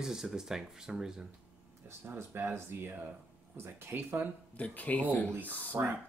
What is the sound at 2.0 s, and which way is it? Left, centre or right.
Speech, right.